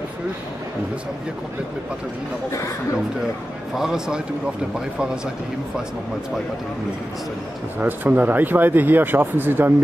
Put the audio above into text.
Gefüllt. Und das haben wir komplett mit Batterien auch aufgefüllt. Auf der Fahrerseite und auf der Beifahrerseite ebenfalls nochmal zwei Batterien installiert. Das heißt, von der Reichweite her schaffen Sie dann